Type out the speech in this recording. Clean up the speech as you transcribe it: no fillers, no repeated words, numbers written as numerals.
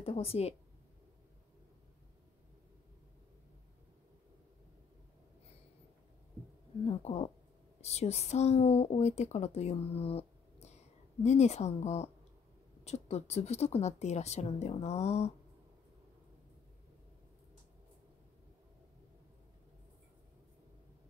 てほしい。なんか、出産を終えてからというもの、ねねさんがちょっとずぶとくなっていらっしゃるんだよな。